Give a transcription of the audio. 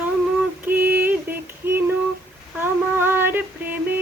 চমকি দেখিনু আমার প্রেমে।